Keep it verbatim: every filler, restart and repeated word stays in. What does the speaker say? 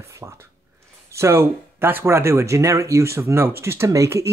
Flat. So that's what I do, a generic use of notes, just to make it